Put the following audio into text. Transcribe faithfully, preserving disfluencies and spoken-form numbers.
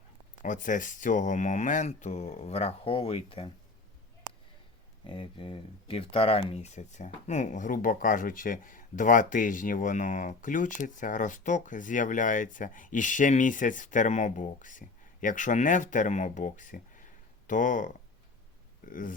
Оце з цього моменту враховуйте е, е, півтора місяця. Ну, грубо кажучи, два тижні воно включиться, росток з'являється і ще місяць в термобоксі. Якщо не в термобоксі, то.